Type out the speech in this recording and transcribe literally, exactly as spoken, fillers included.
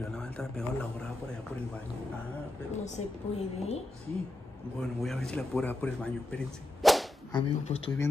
Yo nada más el trapeo la hora por allá por el baño. Ah, pero... No se puede. Sí. Bueno, voy a ver si la puedo grabar por el baño, espérense. Amigos, pues estoy viendo.